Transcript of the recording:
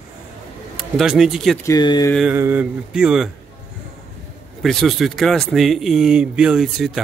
Даже на этикетке пива присутствуют красные и белые цвета.